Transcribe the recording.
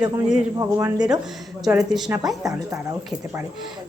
এরকম যদি ভগবানদেরও জলের তৃষ্ণা পায় তাহলে তারাও খেতে পারে।